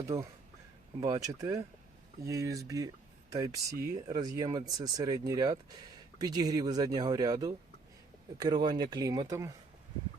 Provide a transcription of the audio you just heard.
Бачите, є USB Type-C, роз'єми — це середній ряд, підігріви заднього ряду, керування кліматом.